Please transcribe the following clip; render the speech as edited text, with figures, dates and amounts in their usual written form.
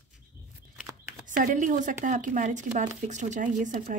Suddenly हो सकता है आपकी मैरिज की बात फिक्स्ड हो जाए, ये सरप्राइज।